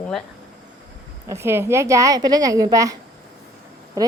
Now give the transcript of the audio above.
แล้ว โอเค แยกย้ายไปเล่นอย่างอื่นไป